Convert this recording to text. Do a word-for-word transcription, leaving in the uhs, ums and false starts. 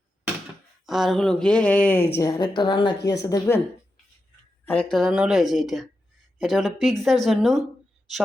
আর হলো গিয়ে এই যে আরেকটা রান্না কি আছে দেখবেন, আরেকটা রান্না হলো এই যে এইটা, এটা হলো পিৎজার জন্য।